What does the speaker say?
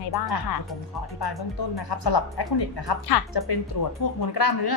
ไงบ้างค่ะ เดี๋ยวผมขออธิบายเบื้องต้นนะครับสำหรับ Aconic นะครับ ค่ะ จะเป็นตรวจพวกมวลกล้ามเนื้อ